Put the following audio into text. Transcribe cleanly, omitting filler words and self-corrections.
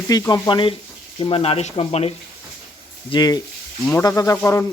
P কোম্পানির কিংবা Nourish কোম্পানির যে মোটা তাজাকরণ।